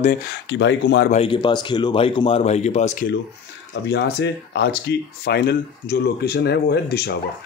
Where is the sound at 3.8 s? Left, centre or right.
Left.